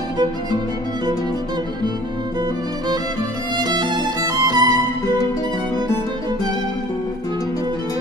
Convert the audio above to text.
(no speech)